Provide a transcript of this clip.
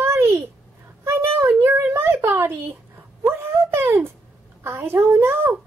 Body. I know, and you're in my body. What happened? I don't know.